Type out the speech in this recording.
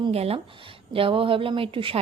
গেলাম, যাওয়া ভাবলাম একটু।